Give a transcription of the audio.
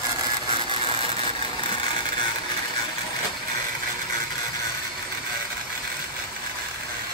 (no speech)